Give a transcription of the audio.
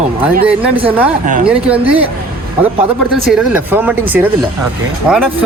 அது என்னன்னு சொன்னா, இங்கனைக்கு வந்து அதை பதப்படுத்தல் செய்யறது இல்லை, ஃபெர்மெண்டிங் செய்யறது இல்லை. ஆனால்.